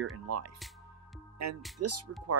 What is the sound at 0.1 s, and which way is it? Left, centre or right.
Speech, right.